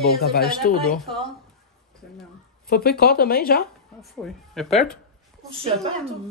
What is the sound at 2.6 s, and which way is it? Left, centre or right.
Speech, left.